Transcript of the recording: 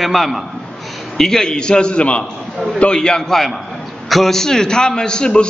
慢嘛，一个乙车是什么？都一样快嘛。可是他们是不